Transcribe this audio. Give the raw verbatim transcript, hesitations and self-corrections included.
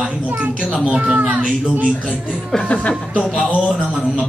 Hi mo kin ken la mo to nga lei lo ding kai te to pa o na man.